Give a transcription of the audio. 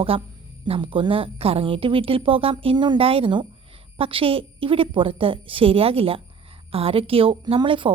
പോകാം, നമുക്കൊന്ന് കറങ്ങിയിട്ട് വീട്ടിൽ പോകാം എന്നുണ്ടായിരുന്നു. പക്ഷേ ഇവിടെ പുറത്ത് ശരിയാകില്ല. ആരൊക്കെയോ നമ്മളെ.